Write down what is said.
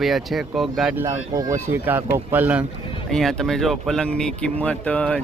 છે કોક ગાડલા, કોક ઓશિકા, કોક પલંગ. અહીંયા તમે જો પલંગની કિંમત.